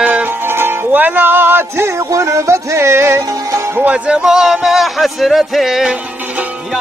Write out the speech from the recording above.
Welatî gurbetê, wez mame hesretê.